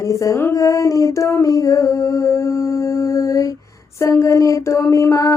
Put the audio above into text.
संग नेतो मी गय, संग नेतो मी.